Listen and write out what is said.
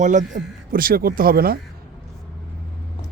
ময়লা পরিষ্কার করতে হবে না।